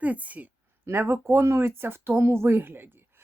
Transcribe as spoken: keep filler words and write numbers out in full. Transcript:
практиці не виконуються в тому вигляді.